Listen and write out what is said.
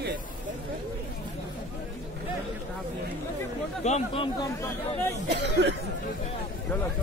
Come come come.